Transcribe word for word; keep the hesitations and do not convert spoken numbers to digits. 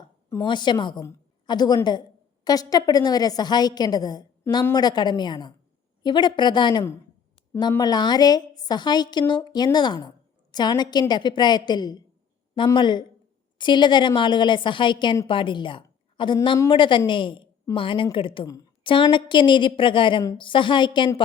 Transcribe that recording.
മോശമാകും. അതുകൊണ്ട് കഷ്ടപ്പെടുന്നവരെ സഹായിക്കേണ്ടത് നമ്മുടെ കടമയാണ്. ഇവിടെ പ്രധാനം നമ്മൾ ആരെ സഹായിക്കുന്നു എന്നതാണ്. ചാണക്യന്റെ അഭിപ്രായത്തിൽ നമ്മൾ ചിലതരം ആളുകളെ സഹായിക്കാൻ പാടില്ല. അത് നമ്മുടെ തന്നെ മാനം കെടുത്തും. ചാണക്യനീതി പ്രകാരം സഹായിക്കാൻ.